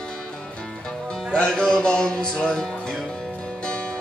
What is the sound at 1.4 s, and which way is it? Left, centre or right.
Music, centre.